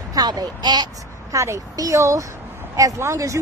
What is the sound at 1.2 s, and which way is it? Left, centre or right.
Speech, right.